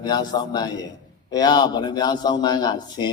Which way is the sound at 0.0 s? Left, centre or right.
Centre.